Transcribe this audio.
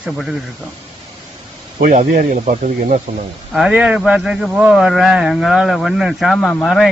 கஷ்டப்பட்டுக்கிட்டு இருக்கோம். போய் அதிகாரிகளை பார்த்ததுக்கு என்ன சொன்னாங்க? அதிகாரி பார்த்ததுக்கு போக வர்றேன், எங்களால் ஒன்றும் சாமான் மரம்.